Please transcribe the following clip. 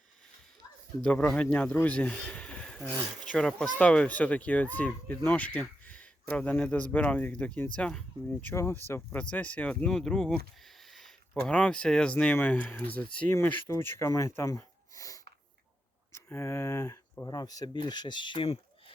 Доброго дня, друзі. Вчора поставив все-таки оці підножки. Правда, не дозбирав їх до кінця. Ну нічого, все в процесі. Одну, другу. Погрався я з ними, з оціми штучками там. Погрався більше з чим.